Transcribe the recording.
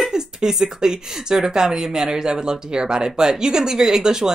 It's basically sort of comedy of manners. I would love to hear about it, but you can leave your English one.